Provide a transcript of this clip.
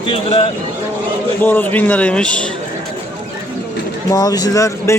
200 lira. Boroz 1000 liraymış. Mavisiler.